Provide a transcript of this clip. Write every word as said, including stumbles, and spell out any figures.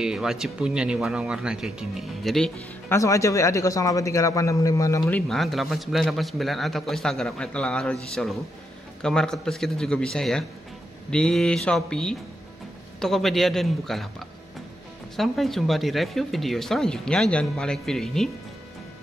Wajib punya nih warna-warna kayak gini. Jadi langsung aja W A di nol delapan tiga delapan enam lima enam lima delapan sembilan delapan sembilan atau ke Instagram et elang arloji Solo. Ke marketplace kita juga bisa ya, di Shopee, Tokopedia, dan Bukalapak. Sampai jumpa di review video selanjutnya. Jangan lupa like video ini.